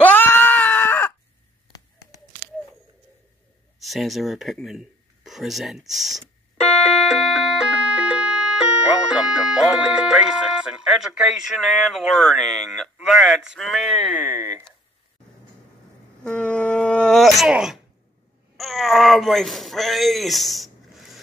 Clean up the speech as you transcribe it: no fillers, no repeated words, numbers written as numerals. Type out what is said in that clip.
Ah! Sanzero Pikmin presents. Welcome to Baldi's Basics in Education and Learning. That's me. Oh, my face!